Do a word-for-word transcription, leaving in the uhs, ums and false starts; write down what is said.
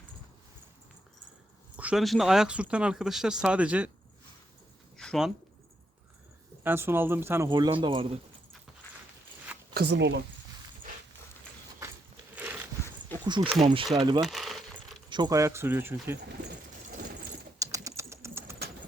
Kuşların içinde ayak sürten arkadaşlar sadece şu an en son aldığım bir tane Hollanda vardı. Kızıl olan. O kuş uçmamış galiba. Çok ayak sürüyor çünkü.